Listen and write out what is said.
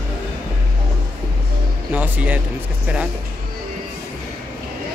No, sí, ya tenemos que esperar.